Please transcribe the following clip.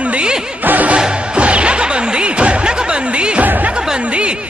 नाकाबंदी, नाकाबंदी, नाकाबंदी।